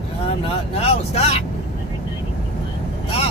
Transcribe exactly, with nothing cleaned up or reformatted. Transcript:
I'm not. No, stop! Stop!